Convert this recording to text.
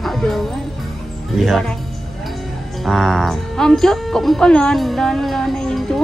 Hỏi đường á. Gì hả? À. Hôm trước cũng có lên đây chú.